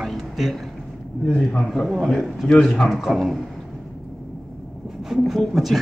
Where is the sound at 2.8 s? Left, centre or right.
Centre.